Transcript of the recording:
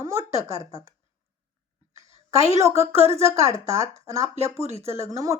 मोठं करतात. काही लोक कर्ज काढतात आणि आपल्या पुरीचं लग्न मोठं.